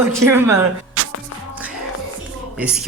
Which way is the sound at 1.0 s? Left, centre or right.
Right.